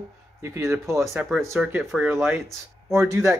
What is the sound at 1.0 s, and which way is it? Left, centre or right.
Speech, centre.